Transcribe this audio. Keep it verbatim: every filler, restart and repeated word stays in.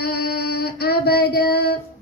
أبدا.